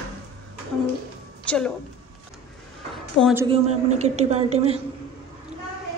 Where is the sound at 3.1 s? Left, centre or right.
Centre.